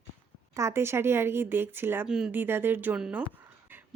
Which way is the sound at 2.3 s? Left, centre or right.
Right.